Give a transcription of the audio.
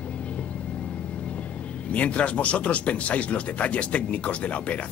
Mientras vosotros pensáis los detalles técnicos de la operación,